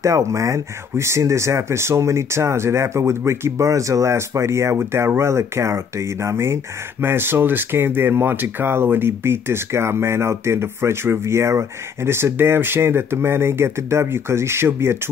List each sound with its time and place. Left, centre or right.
0.0 s speech: right